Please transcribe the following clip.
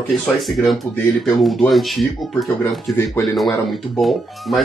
Troquei só esse grampo dele pelo do antigo, porque o grampo que veio com ele não era muito bom, mas